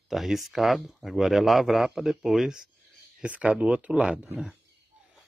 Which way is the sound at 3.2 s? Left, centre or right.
Centre.